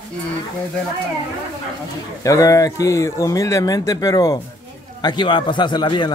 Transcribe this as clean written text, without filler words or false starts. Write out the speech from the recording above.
Y pues de la playa. Así que yo creo que aquí humildemente, pero aquí va a pasársela bien.